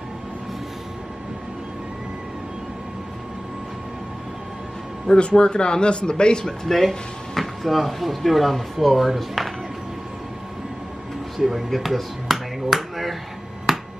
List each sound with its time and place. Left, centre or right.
5.0 s a man's voice: centre
6.4 s speech: centre
11.3 s a sound: centre